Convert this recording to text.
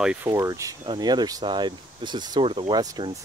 Forge. On the other side, this is sort of the western